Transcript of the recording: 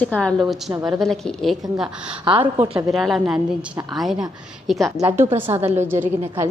కాలంలో వచ్చిన వరదలకి ఏకంగా 6 కోట్ల విరాళాన్ని అందించిన ఆయన ఇక లడ్డూ ప్రసాదంలో జరిగిన.